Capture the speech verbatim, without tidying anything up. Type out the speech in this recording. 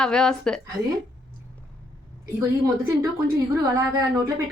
అవే వస్తాయి. అది ఇగో ఈ ముద్ద తింటూ కొంచెం ఇగురు అలాగా నోట్లో.